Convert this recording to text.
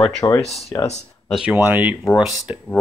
choice, yes. Unless you want to eat raw